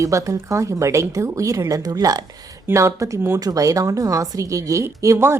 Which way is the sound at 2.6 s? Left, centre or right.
Right.